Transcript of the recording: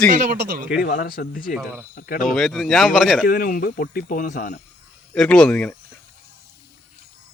പൊട്ടത്തുള്ളൂ. കേടി വളരെ ശ്രദ്ധിച്ച് കേൾക്കുക കേട്ടോ. ഞാൻ പറഞ്ഞുതരാം. ഉപയോഗിക്കുന്നതിന് മുമ്പ് പൊട്ടിപ്പോകുന്ന സാധനം. ഒരു ക്ലൂ വന്നു ഇങ്ങനെ.